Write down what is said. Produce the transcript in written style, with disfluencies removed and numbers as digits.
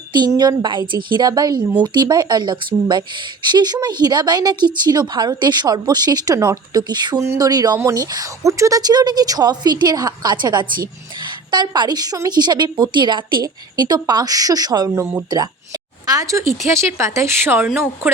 তিনজন বাইজি, হীরাবাই, মতিবাই আর লক্ষ্মীবাই। সেই সময় হীরাবাই নাকি ছিল ভারতের সর্বশ্রেষ্ঠ নর্তকী, সুন্দরী রমণী। উচ্চতা ছিল নাকি 6 ফিটের কাছাকাছি। তার পারিশ্রমিক হিসাবে প্রতি রাতে নিত 500 স্বর্ণ মুদ্রা। আজও ইতিহাসের পাতায় স্বর্ণ অক্ষরে।